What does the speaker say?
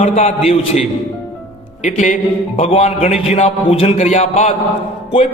હર્તા દેવ છે. એટલે ભગવાન ગણેશજીના પૂજન કર્યા બાદ કોઈ